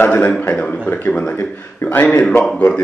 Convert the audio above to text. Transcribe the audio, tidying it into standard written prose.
राज्यलाई पनि फाइदा हुने कुरा के भन्दाखेरि यो आइएमआई लक गरिदियो।